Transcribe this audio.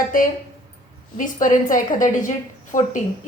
ते 20पर्यंतचा एखादा डिजिट 14.